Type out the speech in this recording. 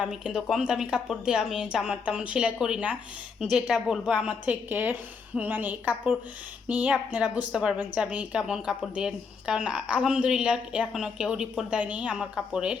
আমি কিন্তু কম দামি কাপড় দিয়ে আমি জামার তেমন সেলাই করি না। যেটা বলবো আমার থেকে মানে কাপড় নিয়ে আপনারা বুঝতে পারবেন যে আমি কেমন কাপড় দিয়ে, কারণ আলহামদুলিল্লাহ এখনও কেউ রিপোর্ট দেয়নি আমার কাপড়ের।